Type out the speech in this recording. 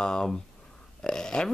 Every